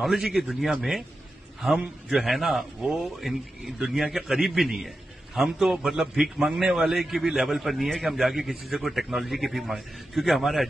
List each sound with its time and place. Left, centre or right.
0.0 s a man's voice: centre
2.0 s a man's voice: centre